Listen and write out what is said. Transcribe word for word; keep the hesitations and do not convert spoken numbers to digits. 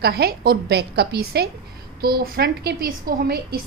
का है और बैक का पीस है। तो फ्रंट के पीस को हमें इस